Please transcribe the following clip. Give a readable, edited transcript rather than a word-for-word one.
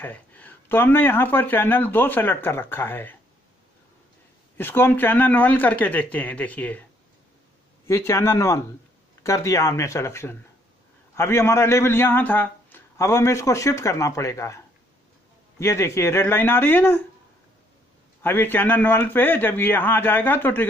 है। तो हमने यहाँ पर चैनल 2 सेलेक्ट कर रखा है। इसको हम चैनल 1 करके देखते हैं। देखिए ये चैनल 1 कर दिया हमने सिलेक्शन। अभी हमारा लेवल यहाँ था, अब हमें इसको शिफ्ट करना पड़ेगा। ये देखिए रेड लाइन आ रही है ना। अब ये चैनल 1 पे जब ये यहाँ आ जाएगा तो ट्रिगर।